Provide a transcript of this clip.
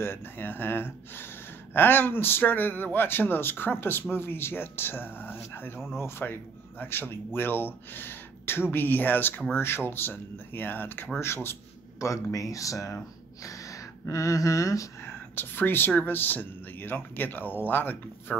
Uh-huh. I haven't started watching those Krampus movies yet. I don't know if I actually will. Tubi has commercials, and yeah, commercials bug me, so. It's a free service, and you don't get a lot of